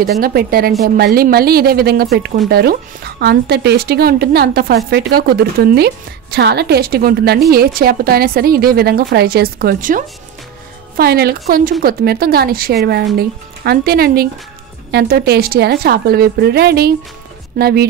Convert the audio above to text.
విధంగా పెట్టారంటే మళ్ళీ మళ్ళీ ఇదే విధంగా పెట్టుకుంటారు. అంత టేస్టీగా ఉంటుంది, అంత పర్ఫెక్ట్గా కుదురుతుంది, చాలా టేస్టీగా ఉంటుందండి. ఏ చేపతో అయినా సరే ఇదే విధంగా ఫ్రై చేసుకోవచ్చు. ఫైనల్గా కొంచెం కొత్తిమీరతో గార్నిష్ చేయడమే అండి. అంతేనండి, ఎంతో టేస్టీ అయిన చేపల వేపుడు రెడీ. నా వీడియో.